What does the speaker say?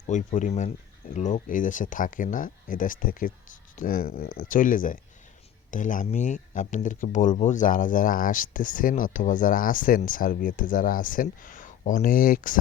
ওই পরিমাণ লোক এই দেশে থাকে না, এদেশ থেকে চলে যায়। তাহলে আমি আপনাদেরকে বলবো, যারা যারা আসতেছেন অথবা যারা আছেন সার্বিয়াতে যারা আছেন, অনেক।